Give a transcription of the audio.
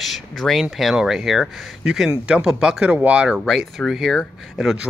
Drain panel right here. You can dump a bucket of water right through here. It'll